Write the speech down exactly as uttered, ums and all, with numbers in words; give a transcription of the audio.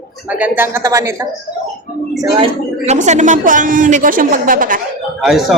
Magandang katawan nito. So, ay- kamusta naman po ang negosyong pagbabaka? Ayos.